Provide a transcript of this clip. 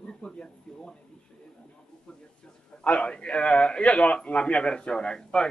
Gruppo di azione, dicevano, gruppo di azione. Allora, io do la mia versione, poi.